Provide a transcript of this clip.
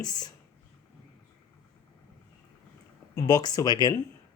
Volkswagen.